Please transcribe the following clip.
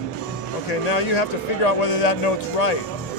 Okay, now you have to figure out whether that note's right.